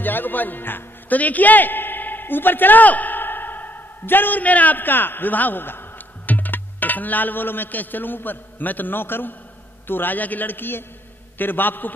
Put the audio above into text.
जाएगा पानी। हाँ, तो देखिए ऊपर चलो, जरूर मेरा आपका विवाह होगा। किशनलाल बोलो मैं कैसे चलूं ऊपर, मैं तो नौकर हूं, तू राजा की लड़की है, तेरे बाप को।